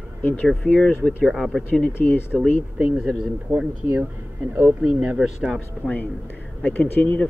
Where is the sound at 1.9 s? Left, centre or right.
Left.